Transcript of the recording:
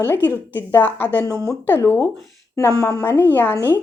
ಮಲಗಿರುತ್ತಿದ್ದ. ಅದನ್ನು ಮುಟ್ಟಲು ನಮ್ಮ ಮನೆಯ ಅನೇಕ.